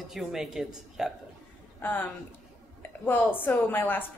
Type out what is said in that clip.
Did you make it happen? Well, so my last